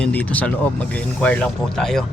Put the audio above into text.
Dito sa loob, mag-inquire lang po tayo.